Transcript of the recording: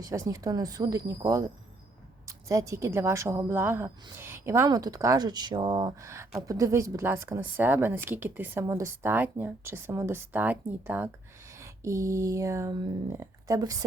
Вас ніхто не судить ніколи. Це тільки для вашого блага. І вам тут кажуть, що подивись, будь ласка, на себе, наскільки ти самодостатня чи самодостатній, так? І в тебе все.